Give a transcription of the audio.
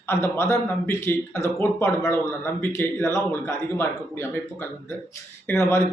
அந்த மத நம்பிக்கை, அந்த கோட்பாடு மேலே உள்ள நம்பிக்கை, இதெல்லாம் உங்களுக்கு அதிகமாக இருக்கக்கூடிய அமைப்புகள் உண்டு. எங்களை மாதிரி.